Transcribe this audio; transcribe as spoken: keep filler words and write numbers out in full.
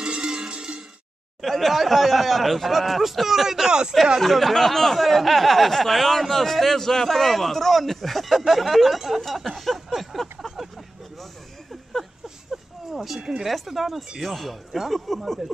Ja, ja, ja, ja. Pa prostora je dosti, ja, to. Ja, no, Postojalna steza je Za en prava. dron. O, še kam greste danes? Ja. Ja, imate.